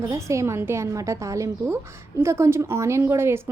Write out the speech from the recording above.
కదా, సేమ్ అంతే అనమాట తాలింపు. ఇంకా కొంచెం ఆనియన్ కూడా వేసుకుంటే.